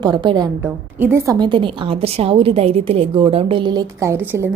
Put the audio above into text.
പുറപ്പെടുകയാണ് കേട്ടോ. ഇതേ സമയം തന്നെ ആദർശ് ആ ഒരു ധൈര്യത്തിൽ ഗോഡൌണിലേക്ക് കയറി ചെല്ലുന്ന.